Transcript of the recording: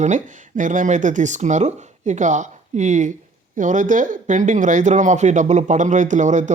నిర్ణయం అయితే తీసుకున్నారు. ఇక ఈ ఎవరైతే పెండింగ్ రైతు రుణమాఫీ డబ్బులు పడని రైతులు ఎవరైతే